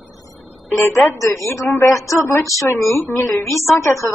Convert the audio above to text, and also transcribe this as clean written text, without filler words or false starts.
Les dates de vie d'Umberto Boccioni, 1880.